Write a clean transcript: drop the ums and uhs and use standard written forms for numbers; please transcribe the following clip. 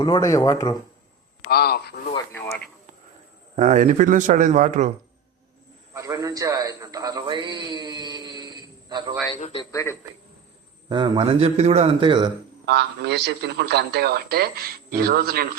Full పడ్డాయి water. Full పడినాయి water. ఎన్ని ఫీట్ల నుంచి స్టార్ట్ అయింది వాటరు? 60 నుంచి అయిందంట. 60, 65, 70, 70. మనం చెప్పింది కూడా అంతే కదా. మీరు చెప్పింది కూడా అంతే కాబట్టి ఈ రోజు నేను.